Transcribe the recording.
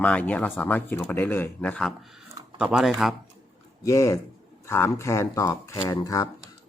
มาอย่างเงี้ยเราสามารถเขียนลงไปได้เลยนะครับ ตอบว่าอะไรครับ Yes ถาม can ตอบ can ครับ